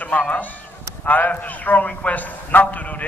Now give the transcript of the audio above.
Among us. I have the strong request not to do this.